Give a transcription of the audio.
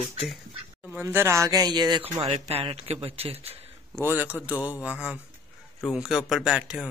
हम अंदर आ गए। ये देखो हमारे पैरट के बच्चे, वो देखो दो वहाँ रूम के ऊपर बैठे हुए।